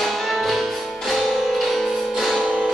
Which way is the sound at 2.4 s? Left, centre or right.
Right.